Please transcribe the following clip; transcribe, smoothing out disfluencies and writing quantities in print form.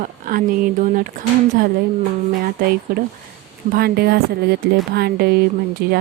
आणि डोनट खाऊन झालं आहे. मग मी आता इकडं भांडे घासायला घेतले. भांडे म्हणजे.